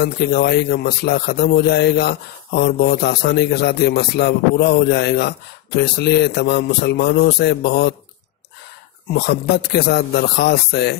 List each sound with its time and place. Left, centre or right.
0.0 s speech: left
9.1 s speech: left